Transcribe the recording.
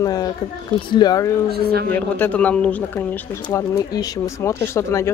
Канцелярию в универ. Вот это нам нужно, конечно же. Ладно, мы ищем, мы смотрим, что-то найдешь.